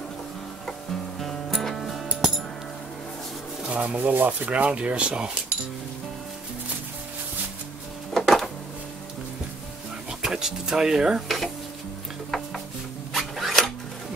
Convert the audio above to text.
I'm a little off the ground here, so I will catch the tire.